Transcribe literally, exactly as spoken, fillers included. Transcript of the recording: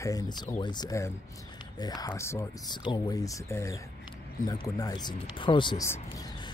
Pain. It's always um, a hassle. It's always a, an agonizing process.